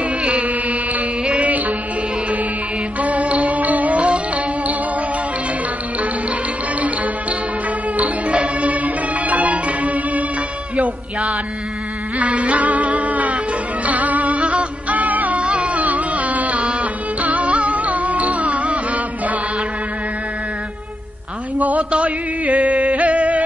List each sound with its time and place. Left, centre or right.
0.2 s music: right
1.2 s music: right
3.0 s music: right
8.0 s music: right
12.2 s music: right
15.4 s music: right
21.5 s music: right